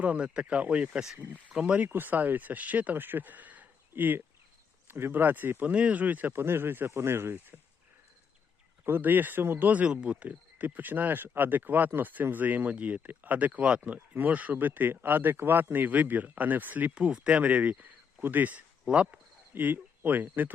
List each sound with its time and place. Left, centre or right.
0.0 s speech: right
1.9 s speech: right
6.4 s speech: right
8.8 s speech: right
18.9 s speech: centre
19.5 s speech: right